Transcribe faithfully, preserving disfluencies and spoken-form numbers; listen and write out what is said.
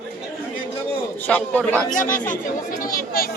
Shankar মাছ।